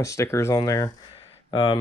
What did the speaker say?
Stickers on there.